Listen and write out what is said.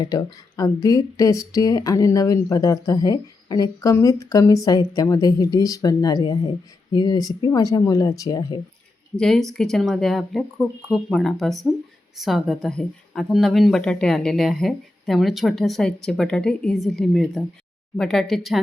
अगदी टेस्टी आणि नवीन पदार्थ आहे आणि कमीत कमी साहित्यामध्ये ही डिश बनणारी आहे. ही रेसिपी माझ्या मुलाची आहे. जयूस किचनमध्ये आपले खूप खूप मनापासून स्वागत आहे. आता नवीन बटाटे आलेले आहे, त्यामुळे छोट्या साईजचे बटाटे इझिली मिळतात. बटाटे छान.